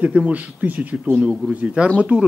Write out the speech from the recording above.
Ты можешь 1000 тонн его грузить. А арматура